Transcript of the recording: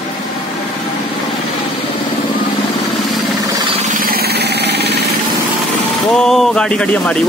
वो गाड़ी खड़ी हमारी।